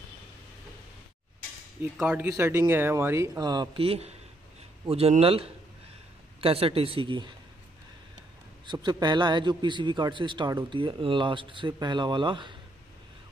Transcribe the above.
ये कार्ड की सेटिंग है हमारी आपकी original cassette AC की। सबसे पहला है जो पीसीबी कार्ड से स्टार्ट होती है, लास्ट से पहला वाला।